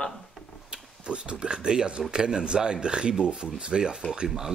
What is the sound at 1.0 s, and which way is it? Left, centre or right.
Speech, right.